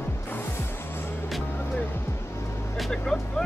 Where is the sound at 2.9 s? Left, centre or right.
Centre.